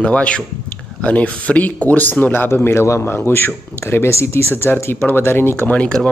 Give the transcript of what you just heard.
નવા છો અને ફ્રી કોર્સનો લાભ મેળવવા માંગો છો, ઘરે બેસી 30,000થી પણ વધારેની કમાણી કરવા.